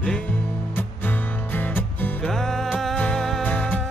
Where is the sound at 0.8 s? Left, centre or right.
Left.